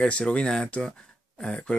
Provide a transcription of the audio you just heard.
Si è rovinato, quello.